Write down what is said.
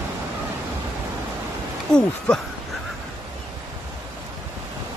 Uffa!